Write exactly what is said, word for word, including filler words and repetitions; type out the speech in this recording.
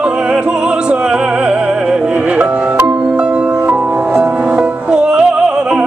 Tu sei?